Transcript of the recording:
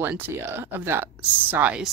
Valencia of that size.